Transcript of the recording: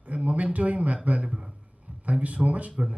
മൊമെൻറ്റോയും വാല്യുബിളാണ്. Thank you so much. Good night.